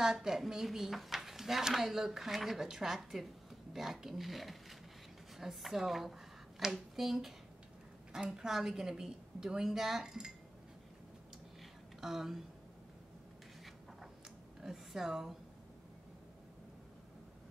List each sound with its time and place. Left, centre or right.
0.0 s a woman's voice: centre
12.0 s speech: centre
14.6 s a woman's voice: centre